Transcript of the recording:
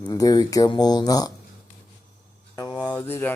ലഭിക്കാൻ പോകുന്ന പരമാവധി.